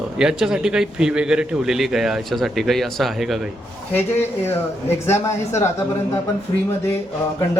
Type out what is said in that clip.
याच्यासाठी काही फी वगैरे ठेवलेली का? याच्यासाठी काही असं आहे का काही? हे जे एक्झाम आहे सर, आतापर्यंत आपण फ्रीमध्ये कंडक्ट.